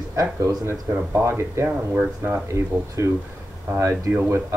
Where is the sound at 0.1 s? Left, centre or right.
Right.